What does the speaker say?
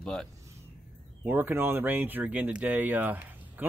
But we're working on the Ranger again today. Gonna